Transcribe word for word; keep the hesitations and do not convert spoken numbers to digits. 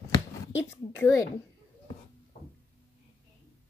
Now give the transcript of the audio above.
It's good.